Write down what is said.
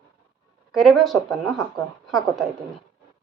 ಕರಿಬೇವು ಸೊಪ್ಪನ್ನು ಹಾಕೋತಾ ಇದ್ದೀನಿ.